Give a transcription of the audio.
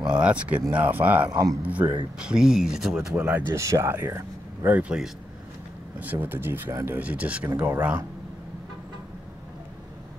Well, that's good enough. I'm very pleased with what I just shot here. Very pleased. Let's see what the Jeep's going to do. Is he just going to go around?